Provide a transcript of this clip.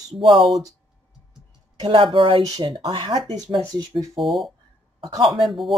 World collaboration. I had this message before. I can't remember what.